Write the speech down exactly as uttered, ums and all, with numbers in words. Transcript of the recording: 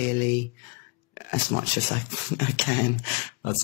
As much as I, I can. That's